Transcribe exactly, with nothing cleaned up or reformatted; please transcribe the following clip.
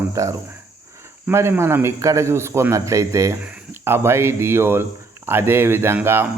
ఉంటారు. మరి మనం ఇక్కడ చూసుకున్నట్లయితే అభయ్ డియోల్, అదేవిధంగా.